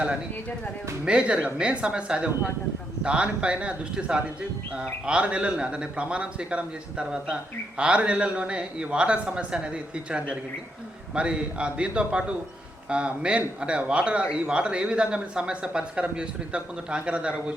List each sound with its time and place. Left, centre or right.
1.0 s a man's voice: centre